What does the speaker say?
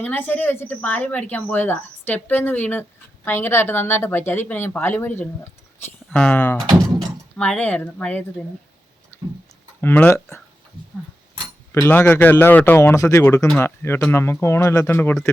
ചങ്ങനാശ്ശേരി വെച്ചിട്ട് പാല് മേടിക്കാൻ പോയതാ. സ്റ്റെപ്പേന്ന് വീണ് ഭയങ്കരമായിട്ട് നന്നായിട്ട് പറ്റി. അതിൽ പിന്നെ ഞാൻ പാല് മേടിച്ചിരുന്നു. മഴയായിരുന്നു, മഴയത്ത് തന്നെ. നമ്മള് പിള്ളേർക്കൊക്കെ എല്ലാ വട്ടവും ഓണസദ്യ കൊടുക്കുന്ന, ഈ വട്ടം നമുക്ക് ഓണം ഇല്ലാത്തതുകൊണ്ട് കൊടുത്തില്ല.